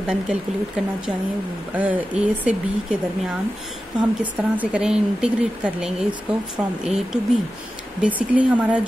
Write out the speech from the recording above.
Then calculate करना चाहें ए से बी के दरमियान, तो हम किस तरह से करें, इंटीग्रेट कर लेंगे इसको from A to B। Basically हमारा।